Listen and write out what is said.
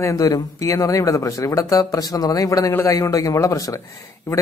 എന്ത് വരും? പി എന്ന് പറഞ്ഞാൽ ഇവിടുത്തെ പ്രഷർ, ഇവിടുത്തെ പ്രഷർ എന്ന് പറഞ്ഞാൽ ഇവിടെ നിങ്ങൾ കൈ കൊണ്ട് വയ്ക്കുമ്പോഴുള്ള പ്രഷർ. ഇവിടെ.